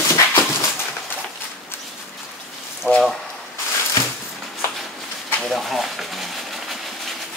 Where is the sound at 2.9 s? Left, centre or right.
Left.